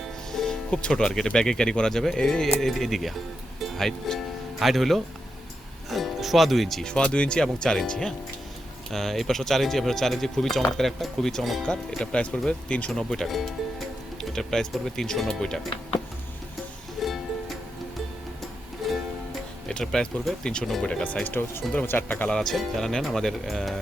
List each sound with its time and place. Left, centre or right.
0.3 s speech: centre
6.9 s speech: centre
13.0 s speech: centre
17.0 s music: centre
18.8 s music: centre
19.6 s speech: centre; by 22.3 s left
22.3 s speech: centre